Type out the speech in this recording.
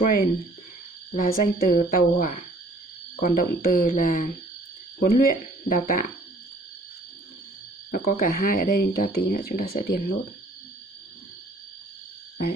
Train là danh từ tàu hỏa, còn động từ là huấn luyện, đào tạo. Nó có cả hai ở đây, chúng ta tí nữa chúng ta sẽ điền nốt. Đấy.